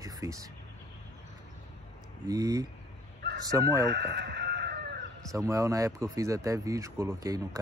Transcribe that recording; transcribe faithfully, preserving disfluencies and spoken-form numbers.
Difícil. E Samuel, cara. Samuel, na época eu fiz até vídeo, coloquei no